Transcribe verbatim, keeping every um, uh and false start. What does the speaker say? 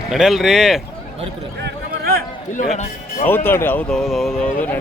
ನಡೆಯಲ್ರಿ. ಹೌದು ನೋಡ್ರಿ, ಹೌದು ಹೌದು ಹೌದು ಹೌದು.